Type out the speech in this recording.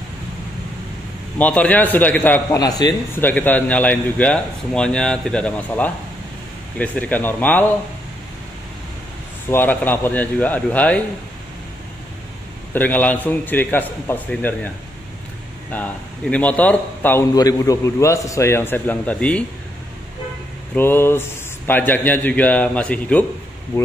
Motornya sudah kita panasin, sudah kita nyalain juga, semuanya tidak ada masalah. Kelistrikan normal, suara knalpotnya juga aduhai, terdengar langsung ciri khas 4 silindernya. Nah, ini motor tahun 2022 sesuai yang saya bilang tadi. Terus pajaknya juga masih hidup.